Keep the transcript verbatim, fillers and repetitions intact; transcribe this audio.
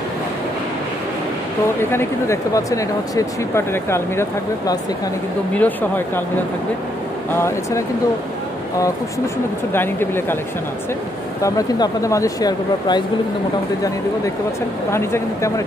তো এখানে কিন্তু দেখতে পাচ্ছেন এটা হচ্ছে থ্রি পার্টের একটা আলমিরা থাকবে, প্লাস এখানে কিন্তু মিরর সহ একটা আলমিরা থাকবে। এছাড়া কিন্তু খুব সুন্দর সুন্দর কিছু ডাইনিং টেবিলের কালেকশন আছে। তো আমরা কিন্তু আপনাদের মাঝে শেয়ার করবো, প্রাইসগুলো কিন্তু মোটামুটি জানিয়ে দেবো। দেখতে পাচ্ছেন ফার্নিচার কিন্তু তেমন।